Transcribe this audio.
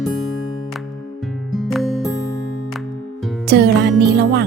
เจอร้านนี้ระหว่าง